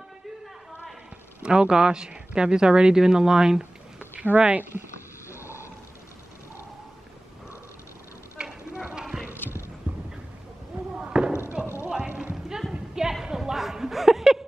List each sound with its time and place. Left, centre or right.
1.4 s speech: right
4.4 s speech: right
8.4 s clip-clop: centre
9.9 s a sound: right
11.0 s fireworks: right
11.8 s clip-clop: centre
12.7 s a sound: centre